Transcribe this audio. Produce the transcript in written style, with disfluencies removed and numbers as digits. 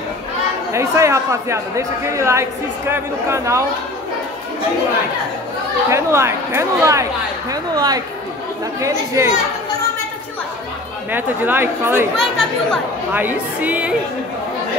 É isso aí, rapaziada. Deixa aquele like, se inscreve no canal. Pé no like, pé no like, pé no like, pé no like. Daquele jeito. Eu quero uma meta de like. Meta de like? Fala aí. 50 mil likes. Aí sim, hein?